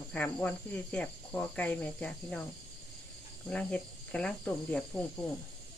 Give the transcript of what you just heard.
ขามอ่อนคือสิแซ่บคอไก่แม่จ้าพี่น้อง กำลังเฮ็ดกำลังต้มเดือดพุ่งๆ